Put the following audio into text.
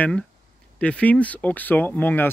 Men det finns också många.